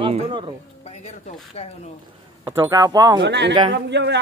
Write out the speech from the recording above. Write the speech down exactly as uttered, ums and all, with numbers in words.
Pak Engker rada akeh ngono. Aja apa? Enggak.